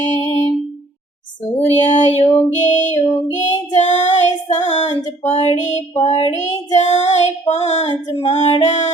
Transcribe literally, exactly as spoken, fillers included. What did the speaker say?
સૂર્ય યુગે યુગે જાય, સાંજ પડી પડી જાય, પાંચ માળા.